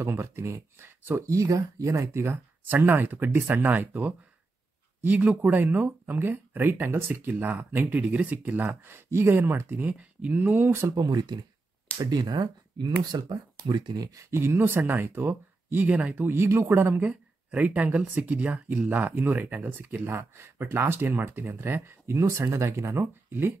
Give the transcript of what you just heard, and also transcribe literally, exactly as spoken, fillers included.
ತೊಗೊಂಬರ್ತೀನಿ. So ಈಗ ಏನಾಯ್ತು, ಈಗ ಸಣ್ಣ ಆಯಿತು, ಕಡ್ಡಿ ಸಣ್ಣ ಆಯಿತು. ಈಗಲೂ ಕೂಡ ಇನ್ನೂ ನಮಗೆ ರೈಟ್ ಆ್ಯಂಗಲ್ ಸಿಕ್ಕಿಲ್ಲ, ನೈಂಟಿ ಡಿಗ್ರಿ ಸಿಕ್ಕಿಲ್ಲ. ಈಗ ಏನು ಮಾಡ್ತೀನಿ, ಇನ್ನೂ ಸ್ವಲ್ಪ ಮುರಿತೀನಿ ಕಡ್ಡಿನ, ಇನ್ನೂ ಸ್ವಲ್ಪ ಮುರಿತೀನಿ. ಈಗ ಇನ್ನೂ ಸಣ್ಣ ಆಯಿತು. ಈಗೇನಾಯಿತು, ಈಗಲೂ ಕೂಡ ನಮಗೆ ರೈಟ್ ಆ್ಯಂಗಲ್ ಸಿಕ್ಕಿದೆಯಾ? ಇಲ್ಲ, ಇನ್ನೂ ರೈಟ್ ಆ್ಯಂಗಲ್ ಸಿಕ್ಕಿಲ್ಲ. ಬಟ್ ಲಾಸ್ಟ್ ಏನು ಮಾಡ್ತೀನಿ ಅಂದರೆ ಇನ್ನೂ ಸಣ್ಣದಾಗಿ ನಾನು ಇಲ್ಲಿ.